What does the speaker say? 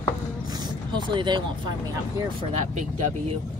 Hopefully they won't find me out here for that big W.